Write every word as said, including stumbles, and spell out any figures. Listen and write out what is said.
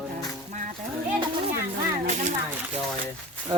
มาแต่ เอ๊ะแล้วคนย่างมากเลยน้ำหลัง จอย